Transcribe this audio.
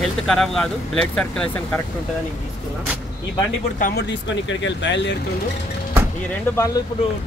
Health ఖరాబ్ కాదు, blood circulation correct ఉంటుందని తీసుకున్నా. ఈ బండి ఇప్పుడు తమ్ముడు తీసుకొని ఇక్కడికి వెళ్ళి బయలుదేరుతుండు. ఈ రెండు బండ్లు ఇప్పుడు.